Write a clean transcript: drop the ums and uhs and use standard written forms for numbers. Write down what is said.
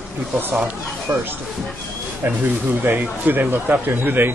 People saw first, and who they looked up to, and who they